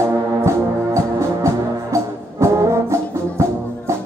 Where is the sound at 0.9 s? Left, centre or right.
Right.